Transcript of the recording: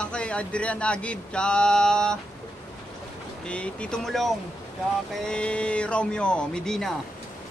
Kay Adrian Agid, tsaka kay Tito Mulong, tsaka kay Romeo Medina.